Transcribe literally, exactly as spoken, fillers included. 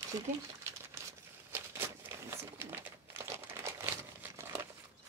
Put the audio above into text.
ठीक है।